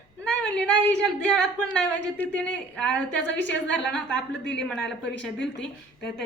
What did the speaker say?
नाही म्हणली, नाही, हिच्या ध्यानात पण नाही. म्हणजे ती तिने त्याचा विषयच धरला नव्हता, आपलं दिली म्हणायला परीक्षा दिलती तर.